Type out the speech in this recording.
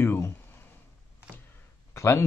Cleanse.